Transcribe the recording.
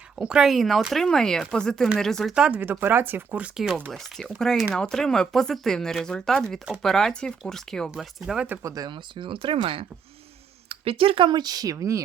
Україна отримає позитивний результат від операції в Курській області. Україна отримає позитивний результат від операції в Курській області. Давайте подивимось. Отримає? П'ятірка мечів. Ні.